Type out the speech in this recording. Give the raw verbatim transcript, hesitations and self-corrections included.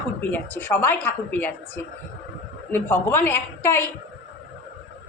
ঠাকুর পেয়ে যাচ্ছে, সবাই ঠাকুর পেয়ে যাচ্ছে, মানে ভগবান একটাই।